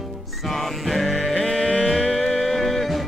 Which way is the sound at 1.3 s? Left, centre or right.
Left.